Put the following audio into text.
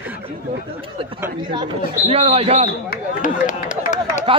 ঠিক আছে ভাই, খান।